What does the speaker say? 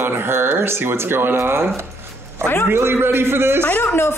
On her, see what's going on. Are you really ready for this? I don't know if